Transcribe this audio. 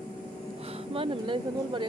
मा होनोमोनलाय बेखौ नलबारियाव।